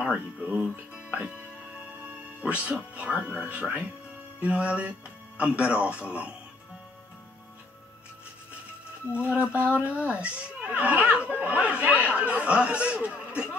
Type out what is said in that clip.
Sorry, Boog. We're still partners, right? You know, Elliot, I'm better off alone. What about us? Yeah, what about us? Us?